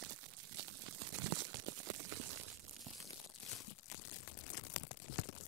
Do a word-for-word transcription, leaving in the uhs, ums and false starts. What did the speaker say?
(no speech)